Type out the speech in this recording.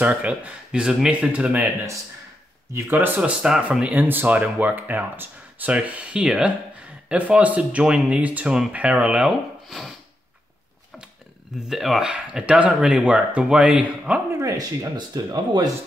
Circuit, there's a method to the madness. You've got to sort of start from the inside and work out. So here, if I was to join these two in parallel, it doesn't really work. The way, I've never actually understood. I've always